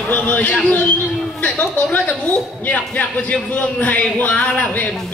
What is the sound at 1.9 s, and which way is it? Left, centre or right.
A man's voice, left.